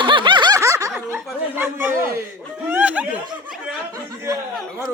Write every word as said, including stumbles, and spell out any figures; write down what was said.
আমার।